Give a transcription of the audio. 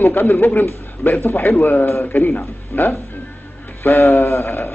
وكان المجرم بقت صفة حلوة يا كريم. ها.